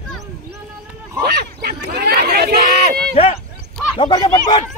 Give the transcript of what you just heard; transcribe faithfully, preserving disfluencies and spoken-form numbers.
घे लवकर घे पटपट.